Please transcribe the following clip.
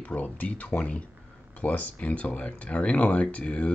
Roll d20 plus intellect. Our intellect is